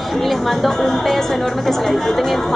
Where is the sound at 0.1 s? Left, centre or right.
Centre.